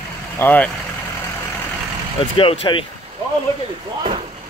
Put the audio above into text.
All right, let's go, Teddy. Oh, look at it, it's locked.